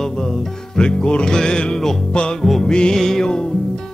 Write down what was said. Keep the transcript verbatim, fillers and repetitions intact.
Recordé los pagos míos.